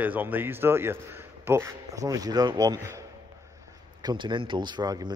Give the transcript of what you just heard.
On these, don't you? But as long as you don't want Continentals, for argument's